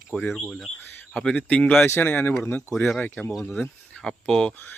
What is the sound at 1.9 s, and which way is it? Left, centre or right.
Speech, left.